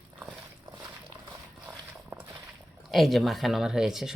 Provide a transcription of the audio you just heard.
এই যে মাখানো আমার হয়েছে।